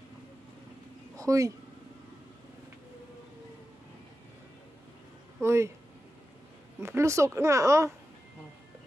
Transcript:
Huy. Uy. Lusok nga oh.